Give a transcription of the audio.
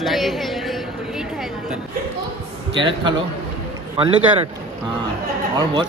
Carrot खा लो। Only carrot? हाँ, और बहुत।